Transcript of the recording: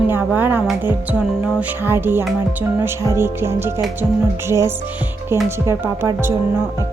আবার আমাদের জন্য শাড়ি, আমার জন্য শাড়ি, ক্রিয়াঞ্চিকার জন্য ড্রেস, ক্রিয়াঞ্চিকার পাপার জন্য।